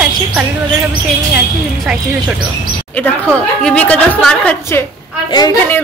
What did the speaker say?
আছে, কালার ওয়ালার সব সেমই আছে, কিন্তু সাইজটা ছোট। এ দেখো ইউবিকা দোষ মার খাচ্ছে এখানে।